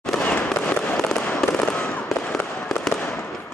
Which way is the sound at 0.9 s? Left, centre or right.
Centre.